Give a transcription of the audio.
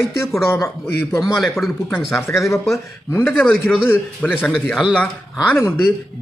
ಕೊಡೋ ಈ ಪೊಮ್ಮಾಲೆ ಕೊಡಲು ಪುಟ್ಟಂಗೆ ಸಾರ್ಥಕತೆ ಬಪ್ಪ ಮುಂಡತೆ ಬದುಕಿರೋದು ಬಲೆ ಸಂಗತಿ ಅಲ್ಲ. ಆನಗುಂಡು.